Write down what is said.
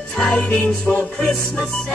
Tidings for Christmas.